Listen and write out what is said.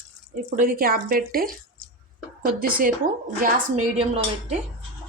ఇప్పుడు ఇది క్యాప్ పెట్టి కొద్దిసేపు గ్యాస్ మీడియంలో పెట్టి.